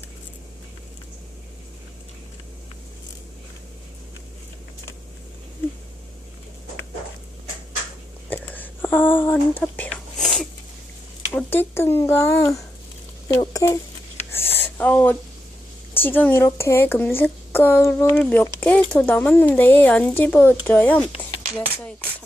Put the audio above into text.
아, 안 잡혀. 어쨌든가 이렇게 지금 이렇게 금색가루를 몇 개 더 남았는데 안 집어져요. 그래서 이거.